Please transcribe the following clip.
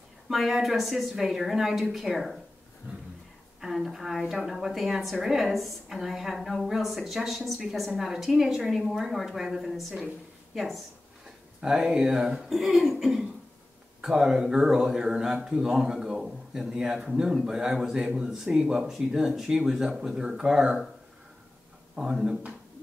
My address is Vader, and I do care. And I don't know what the answer is, and I have no real suggestions because I'm not a teenager anymore, nor do I live in the city. Yes? I caught a girl here not too long ago in the afternoon, but I was able to see what she done. She was up with her car on the